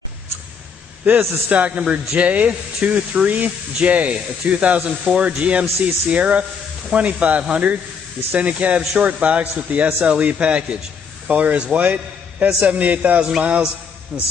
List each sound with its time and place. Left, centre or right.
1.1 s a man's voice: right
1.5 s a man's voice: right